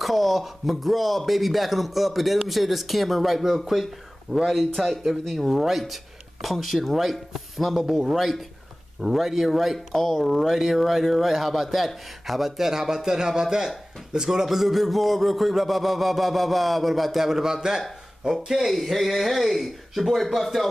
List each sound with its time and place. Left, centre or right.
0.0 s speech: centre
9.9 s speech: centre; by 18.4 s right
18.7 s speech: centre